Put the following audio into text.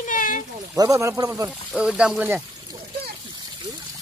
বল বল বল বল, ওই দামগুলো নিয়ে।